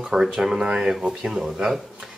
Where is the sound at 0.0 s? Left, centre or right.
Centre.